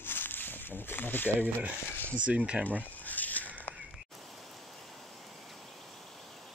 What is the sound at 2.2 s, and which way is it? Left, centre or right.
Speech, centre.